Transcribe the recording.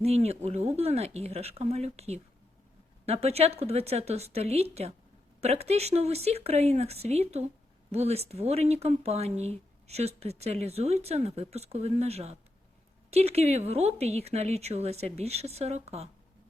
Нині улюблена іграшка малюків. На початку ХХ століття практично в усіх країнах світу були створені компанії, що спеціалізуються на випуску ведмежат. Тільки в Європі їх налічувалося більше 40.